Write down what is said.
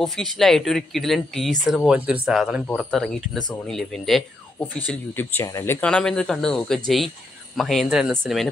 ഒഫീഷ്യലായിട്ടൊരു കിടിലൻ ടീസർ പോലത്തെ ഒരു സാധനം പുറത്തിറങ്ങിയിട്ടുണ്ട് സോണി ലിവിന്റെ ഒഫീഷ്യൽ യൂട്യൂബ് ചാനലിൽ. കാണാൻ വേണ്ടി കണ്ടു നോക്കുക. ജയ് മഹേന്ദ്ര എന്ന സിനിമേന്റെ.